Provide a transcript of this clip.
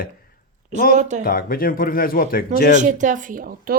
No Złote. tak, będziemy porównywać złote. Gdzie Może się trafi auto.